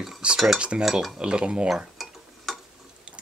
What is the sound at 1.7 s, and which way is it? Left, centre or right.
Mechanisms, centre.